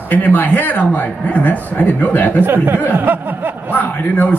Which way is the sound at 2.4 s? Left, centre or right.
Right.